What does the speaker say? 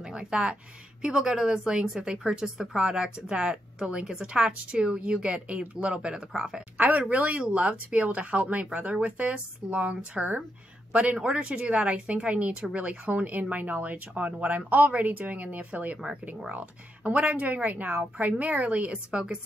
Like that. People go to those links. If they purchase the product that the link is attached to, you get a little bit of the profit. I would really love to be able to help my brother with this long term, but in order to do that, I think I need to really hone in my knowledge on what I'm already doing in the affiliate marketing world. And what I'm doing right now primarily is focusing